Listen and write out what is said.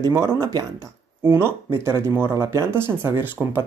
Dimora una pianta. 1. Mettere a dimora la pianta senza aver scompattato.